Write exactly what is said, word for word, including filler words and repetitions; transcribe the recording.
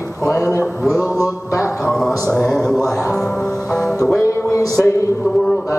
Planet will look back on us and laugh. The way we saved the world.